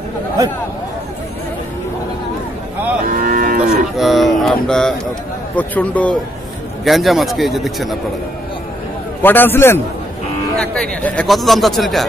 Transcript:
দর্শক, আমরা প্রচন্ড গ্যাঞ্জাম আজকে, এই যে দেখছেন আপনারা। কয়টা আনছিলেন? কত দাম চাচ্ছেন এটা?